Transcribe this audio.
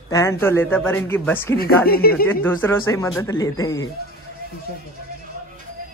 पहन तो लेता पर इनकी बस की निकालनी नहीं होती है, दूसरों से ही मदद लेते हैं ये।